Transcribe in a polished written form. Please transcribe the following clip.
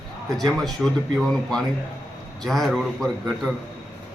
કે જેમાં શુદ્ધ પીવાનું પાણી, જાહેર રોડ ઉપર ગટર.